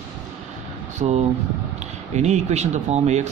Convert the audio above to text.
So any equation of the form ax